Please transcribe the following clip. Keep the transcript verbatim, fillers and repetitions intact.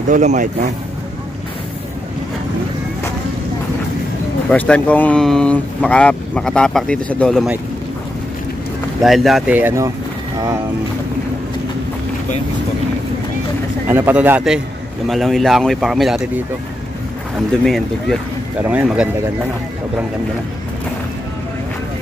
Dolomite, no? First time kong maka, makatapak dito sa Dolomite. Dahil dati, ano, um, ano pa to dati? Lumalangoy-langoy pa kami dati dito. Ang dumi, ang dugyot. Pero ngayon maganda-ganda na. Sobrang ganda na.